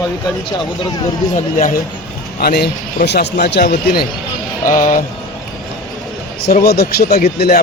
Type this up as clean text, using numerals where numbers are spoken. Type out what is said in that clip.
भाविकांची अगोदरच गर्दी झालेली आहे आणि प्रशासनाच्या वतीने सर्व दक्षता घेतलेली आहे.